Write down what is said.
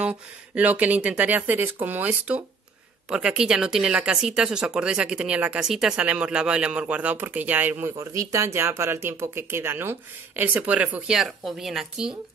Lo que le intentaré hacer es como esto, porque aquí ya no tiene la casita, si os acordáis, aquí tenía la casita, esa la hemos lavado y la hemos guardado porque ya es muy gordita, ya para el tiempo que queda, ¿no? Él se puede refugiar o bien aquí.